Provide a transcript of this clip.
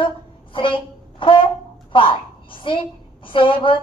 3, 4, 5, 6, 7.